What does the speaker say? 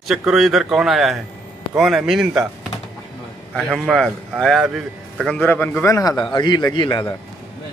Check करो इधर कौन आया है, कौन है? मीन इंता? अहमद आया अभी। तकंदूरा बन गवन हादा अगील अगील हादा।